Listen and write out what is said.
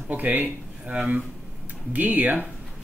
Okej, G.